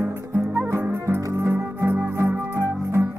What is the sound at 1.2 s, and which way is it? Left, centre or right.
Music, right.